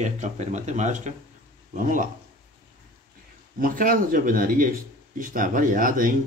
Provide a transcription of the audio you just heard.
Café de Matemática. Vamos lá. Uma casa de alvenaria está avaliada em